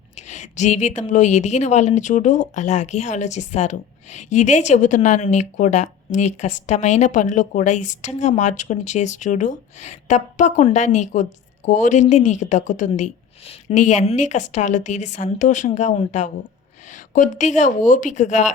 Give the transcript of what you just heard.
జీవితంలో ఎదిగిన వాళ్ళని చూడు, అలాగే ఆలోచిస్తారు. ఇదే చెబుతున్నాను నీకు కూడా. నీ కష్టమైన పనులు కూడా ఇష్టంగా మార్చుకొని చేసి చూడు, తప్పకుండా నీకు కోరింది నీకు దక్కుతుంది. నీ అన్ని కష్టాలు తీరి సంతోషంగా ఉంటావు. కొద్దిగా ఓపికగా.